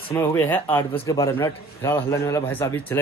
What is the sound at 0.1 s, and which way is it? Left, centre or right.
A man's voice, centre.